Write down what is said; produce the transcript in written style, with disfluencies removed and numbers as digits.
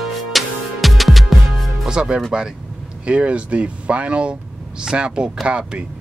What's up, everybody? Here is the final sample copy.